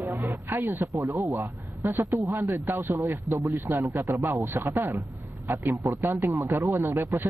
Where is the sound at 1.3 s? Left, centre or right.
Right.